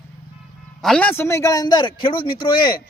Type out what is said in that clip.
હાલના સમયગાળા અંદર ખેડૂત મિત્રોએ